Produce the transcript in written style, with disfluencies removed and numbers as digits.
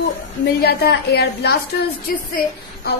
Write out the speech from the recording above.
मिल जाता है air blasters, जिससे।